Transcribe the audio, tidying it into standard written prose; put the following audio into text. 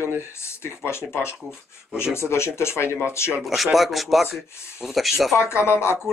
Z tych właśnie paszków. 808 też fajnie ma 3 albo 4 A szpak, konkursy. Bo to tak się Szpaka mam akurat.